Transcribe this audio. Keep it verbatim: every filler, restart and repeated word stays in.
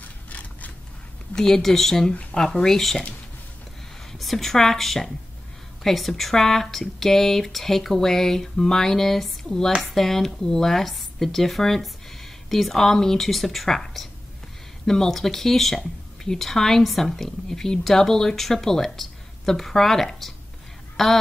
The addition operation. Subtraction. Okay, subtract, gave, take away, minus, less than, less, the difference. These all mean to subtract. The multiplication, if you times something, if you double or triple it, the product.